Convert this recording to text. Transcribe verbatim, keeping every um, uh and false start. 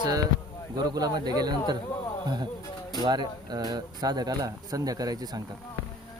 गुरुकुलामध्ये गेल्यानंतर वार अ, साधकाला संध्या करायची सांगतात.